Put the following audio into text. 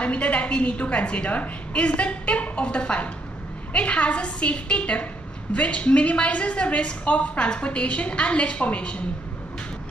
Parameter that we need to consider is the tip of the file. It has a safety tip which minimizes the risk of transportation and ledge formation.